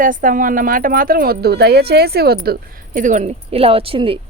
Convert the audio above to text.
చేస్తాము అన్న మాట మాత్రం వద్దు, దయచేసి వద్దు. ఇదిగోండి ఇలా వచ్చింది.